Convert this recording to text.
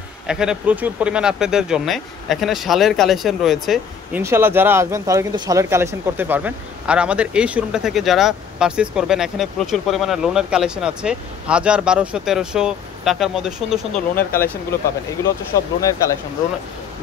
এখানে প্রচুর পরিমাণ আপনাদের জন্য এখানে শালের কালেকশন রয়েছে। ইনশাল্লাহ যারা আসবেন তারা কিন্তু শালের কালেকশন করতে পারবেন। আর আমাদের এই শোরুমটা থেকে যারা পারচেজ করবেন, এখানে প্রচুর পরিমাণে লোনের কালেকশন আছে। 1000, 1200, 1300 টাকার মধ্যে সুন্দর সুন্দর লোনের কালেকশনগুলো পাবেন। এগুলো হচ্ছে সব লোনের কালেকশন। লোন।